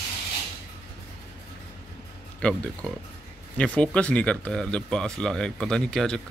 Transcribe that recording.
अब देखो आप, ये फोकस नहीं करता यार जब पास लाए, पता नहीं क्या चक्कर।